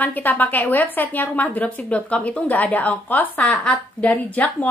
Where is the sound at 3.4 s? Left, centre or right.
Centre.